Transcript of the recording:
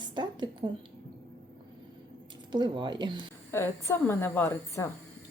Естетику впливає. Це в мене вариться.